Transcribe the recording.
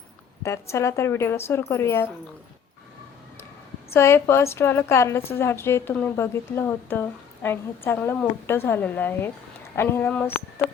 तर चला तर व्हिडिओला सुरू करूया. सो हे फर्स्टवालं कारल्याचं झाड जे तुम्ही बघितलं होतं आणि हे चांगलं मोठं झालेलं आहे आणि ह्याला मस्त.